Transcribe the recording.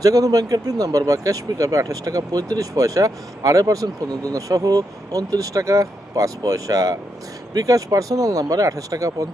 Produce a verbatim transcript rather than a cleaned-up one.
যে কোনো ব্যাংকের পিন নাম্বার বা ক্যাশ পিক আপে আঠাশ টাকা পঁয়ত্রিশ পয়সা, আড়াই পার্সেন্ট প্রণোদনা সহ উনত্রিশ টাকা পাঁচ পয়সা। বিকাশ পার্সোনাল নাম্বারে আঠাশ টাকা।